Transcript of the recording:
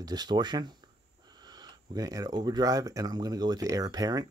Distortion. We're going to add an overdrive, and I'm going to go with the Heir Apparent.